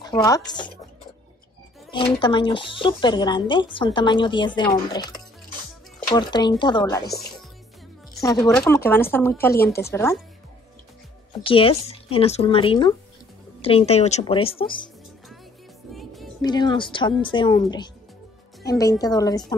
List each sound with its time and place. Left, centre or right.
0.0 s a woman's voice: centre
1.9 s a woman's voice: centre
6.1 s a woman's voice: centre
8.2 s a woman's voice: centre
11.4 s a woman's voice: centre
15.9 s music: centre
16.3 s a woman's voice: centre